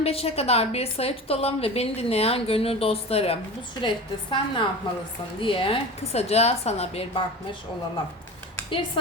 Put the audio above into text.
5'e kadar bir sayı tutalım ve beni dinleyen gönül dostlarım, bu süreçte sen ne yapmalısın diye kısaca sana bir bakmış olalım. Bir